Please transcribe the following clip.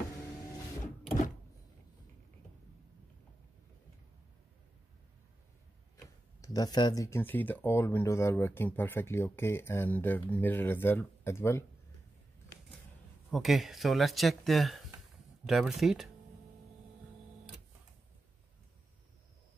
So that's as you can see, the all windows are working perfectly okay, and the mirror as well. Okay, so let's check the driver's seat.